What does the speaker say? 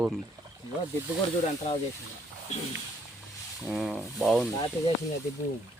ఉంది. ఇదిగో దిబ్బు కూడా చూడు ఎంత లావు చేసిందో. బాగుంది. రాత్రి చేసింది దిబ్బు.